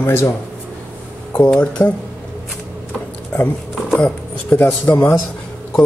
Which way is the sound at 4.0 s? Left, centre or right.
Left.